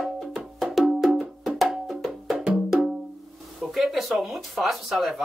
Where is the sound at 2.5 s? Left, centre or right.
Centre.